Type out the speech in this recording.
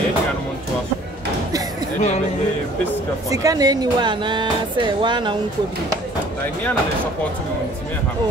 Yɛn nuanom ntoa so. Ɛdeɛ yɛpɛ sika for Sika na ɛni hɔ anaa sɛ waa na wonkɔ bi? Like me ana me support me ntumi ha.